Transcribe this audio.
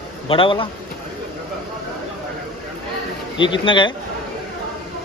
बड़ा वाला ये कितना का है?